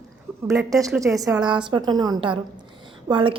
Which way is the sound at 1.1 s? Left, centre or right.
Centre.